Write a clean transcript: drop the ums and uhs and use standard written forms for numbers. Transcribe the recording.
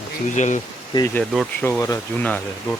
સુજલ કહે છે 150 વર્ષ જૂના છે.